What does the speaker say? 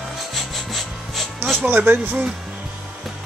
That smell like baby food?